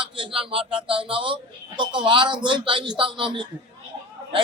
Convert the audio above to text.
చేసిన మాట్లాడుతా ఉన్నావు. ఇంకొక వారం రోజులు టైం ఇస్తా ఉన్నాం మీకు.